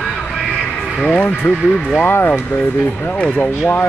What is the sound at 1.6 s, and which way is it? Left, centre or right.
Speech, centre.